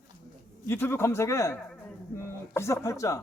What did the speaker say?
유튜브 검색에 비석팔자.